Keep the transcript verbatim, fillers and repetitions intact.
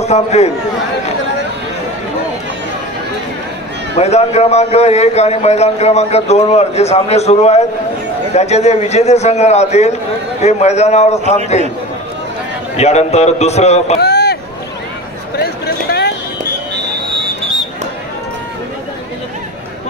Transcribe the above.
थांबतील. मैदान क्रमांक एक आणि मैदान क्रमांक दोन वर जे सामने सुरू आहेत त्याचे जे विजेते संघ राहतील ते मैदानावर थांबतील. यानंतर दुसरं.